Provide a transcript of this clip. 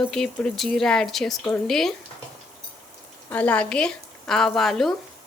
ఇప్పుడు జీరా యాడ్ చేసుకోండి. అలాగే ఆవాలు.